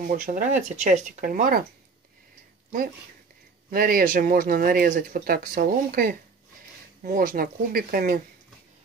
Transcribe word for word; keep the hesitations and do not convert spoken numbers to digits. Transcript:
Больше нравится части кальмара мы нарежем. Можно нарезать вот так соломкой, можно кубиками.